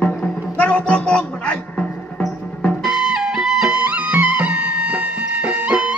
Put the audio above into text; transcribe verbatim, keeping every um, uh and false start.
Narobombong manai.